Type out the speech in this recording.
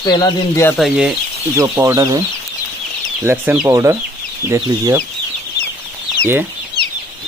पहला दिन दिया था ये जो पाउडर है, लेक्सन पाउडर, देख लीजिए आप ये।